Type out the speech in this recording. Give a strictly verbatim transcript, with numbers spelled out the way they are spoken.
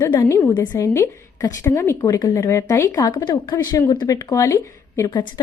దాన్ని ఊదేసేయండి. ఖచ్చితంగా మీ కోరికలు నెరవేరుతాయి. కాకపోతే ఒక్క విషయం గుర్తుపెట్టుకోవాలి, మీరు ఖచ్చితంగా.